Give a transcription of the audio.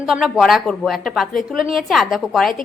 আমরা বড়া করব। একটা পাত্রে তুলে নিয়েছি। আর দেখো কড়াইতে।